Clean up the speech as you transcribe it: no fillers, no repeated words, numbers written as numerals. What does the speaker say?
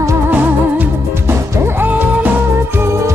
Teu emut.